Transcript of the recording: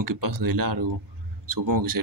Que pasa de largo. Supongo que será.